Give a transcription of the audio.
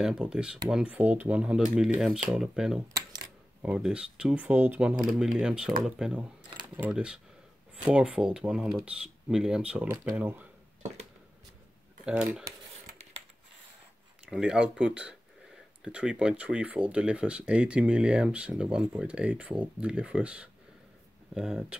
Example, this 1 volt 100 milliamp solar panel, or this 2 volt 100 milliamp solar panel, or this 4 volt 100 milliamp solar panel. And on the output, the 3.3 volt delivers 80 milliamps and the 1.8 volt delivers